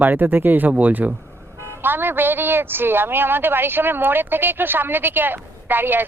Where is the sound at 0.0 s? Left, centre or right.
Right.